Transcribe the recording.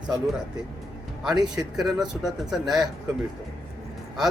चालू राहते आणि शेतकऱ्यांना सुद्धा त्यांचा न्याय हक्क मिळतो. आज.